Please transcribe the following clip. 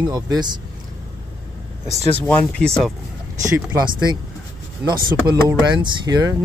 Of this, it's just one piece of cheap plastic, not super low rents here.